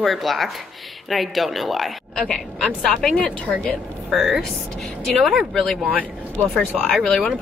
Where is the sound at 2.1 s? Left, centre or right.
Centre.